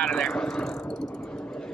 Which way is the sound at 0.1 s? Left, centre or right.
Centre.